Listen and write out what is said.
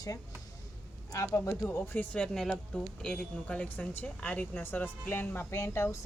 છે. આ પણ બધું ઓફિસ વેરને લગતું એ રીતનું કલેક્શન છે. આ રીતના સરસ પ્લેનમાં પેન્ટ આવશે.